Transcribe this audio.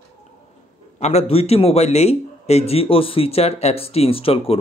আমরা দুইটি মোবাইলেই এই জিও সুইচার অ্যাপসটি ইনস্টল করব।